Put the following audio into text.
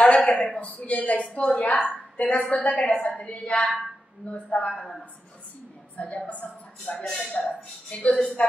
Hora que reconstruyes la historia, te das cuenta que la santería ya no estaba nada más en el cine, o sea, ya pasamos aquí varias décadas. Entonces,